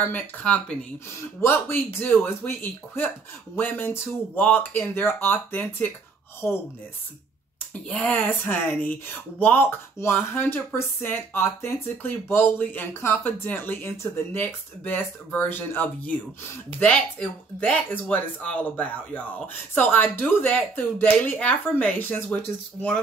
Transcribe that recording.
Company. What we do is we equip women to walk in their authentic wholeness. Yes, honey. Walk 100% authentically, boldly, and confidently into the next best version of you. That is what it's all about, y'all. So I do that through daily affirmations, which is one of